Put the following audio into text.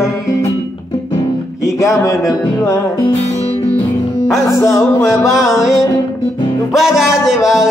Ki ka mennen m pi lwen. San ou mwen pa anyen, nou pa ka separe.